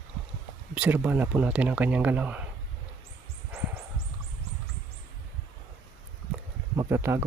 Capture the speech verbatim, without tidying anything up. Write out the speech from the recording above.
Obserba na po natin ang kanyang galaw. Magtatago.